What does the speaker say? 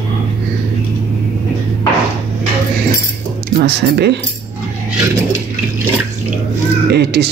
ବାସ୍, ଏବେ ଏ।